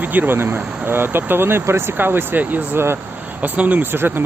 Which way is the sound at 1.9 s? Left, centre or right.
Right.